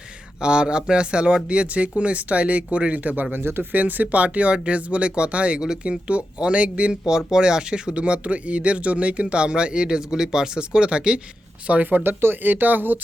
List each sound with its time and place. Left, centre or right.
0.4 s speech: right
3.3 s speech: right
3.7 s speech: right
7.1 s speech: centre
11.7 s speech: right